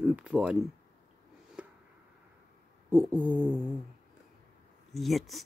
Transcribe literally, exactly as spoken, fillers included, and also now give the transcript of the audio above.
Geübt worden. Oh oh, jetzt.